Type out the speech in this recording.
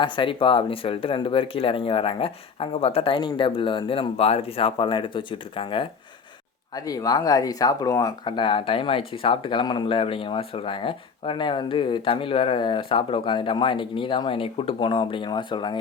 சரிப்பா அப்படின்னு சொல்லிட்டு ரெண்டு பேர் கீழே இறங்கி வராங்க. அங்கே பார்த்தா டைனிங் டேபிளில் வந்து நம்ம பாரதி சாப்பாடெலாம் எடுத்து வச்சுட்டு இருக்காங்க. ஆதி வாங்க ஆதி சாப்பிடுவோம், கரெக்டாக டைம் ஆயிடுச்சு, சாப்பிட்டு கிளம்பணும்ல அப்படிங்கிற மாதிரி சொல்கிறாங்க. உடனே வந்து தமிழ் வேறு சாப்பிட உட்காந்துட்டு, அம்மா இன்றைக்கி நீ தாம்மா என்னை கூப்பிட்டு போகணும் அப்படிங்கிற மாதிரி சொல்கிறாங்க.